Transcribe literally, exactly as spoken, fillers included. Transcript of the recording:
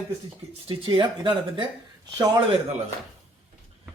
Stitch ചെയ്യാം. ഇതാണ് ഇതിന്റെ ഷോൾ വരുന്നുള്ളത്.